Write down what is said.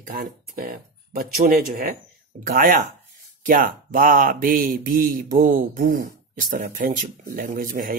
बच्चों ने जो है गाया क्या, बा बे बी बो बू, इस तरह फ्रेंच लैंग्वेज में है।